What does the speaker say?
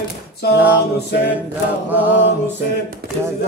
Can Hüseyn, Canan Hüseyn.